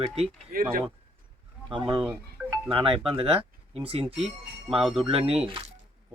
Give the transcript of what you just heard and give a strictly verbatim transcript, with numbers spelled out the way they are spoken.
పెట్టి మమ్మల్ని మమ్మల్ని నానా ఇబ్బందిగా హింసించి మా దొడ్లన్నీ.